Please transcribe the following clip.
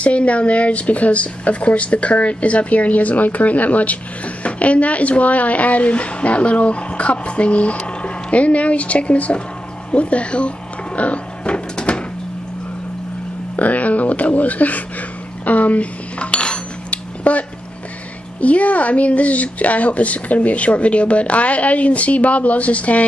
Staying down there just because, of course, the current is up here and he doesn't like current that much. And that is why I added that little cup thingy. And now he's checking us out. What the hell? Oh. I don't know what that was. But yeah, I mean, this is, I hope this is going to be a short video, but as you can see, Bob loves his tank.